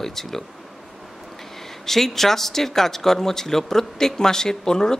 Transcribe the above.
হয়েছিল। সেই ট্রাস্টের কাজকর্ম ছিল প্রত্যেক মাসের 15